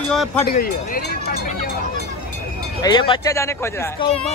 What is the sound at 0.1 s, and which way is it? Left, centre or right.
Speech, centre.